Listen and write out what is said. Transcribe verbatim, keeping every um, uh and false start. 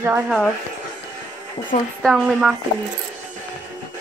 I have from Stanley Matthews.